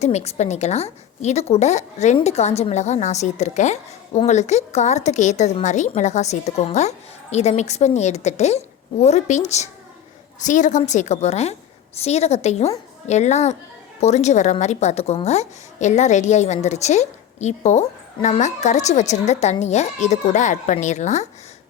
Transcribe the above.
Mix பண்ணிக்கலாம். இது கூட 2 காஞ்ச மிளகாய் நான் சேர்த்துருக்கேன். உங்களுக்கு காரத்துக்கு ஏற்றது மாதிரி மிளகாய் சேர்த்துக்கோங்க. இதை மிக்ஸ் பண்ணி எடுத்துட்டு ஒரு பிஞ்ச் சீரகம் சேர்க்க போகிறேன். சீரகத்தையும் எல்லாம் பொரிஞ்சு வர்ற மாதிரி பார்த்துக்கோங்க. எல்லாம் ரெடியாகி வந்துருச்சு. இப்போது நம்ம கரைச்சி வச்சுருந்த தண்ணியை இது கூட ஆட் பண்ணிடலாம்.